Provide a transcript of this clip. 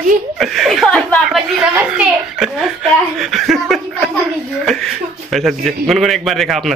जी और पापा जी नमस्ते। नमस्कार। पैसा दीजिए। पैसा दीजिए। गुनगुन एक बार देखा अपना।